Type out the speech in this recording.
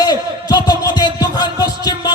যত মদের দোকান পশ্চিমবঙ্গ।